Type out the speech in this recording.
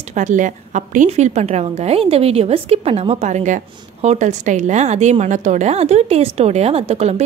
வரல அப்படின்னு ஃபீல் பண்ணுறவங்க இந்த வீடியோவை ஸ்கிப் பண்ணாமல் பாருங்கள். ஹோட்டல் ஸ்டைலில் அதே மணத்தோட அதே டேஸ்ட்டோட வத்த குழம்பு.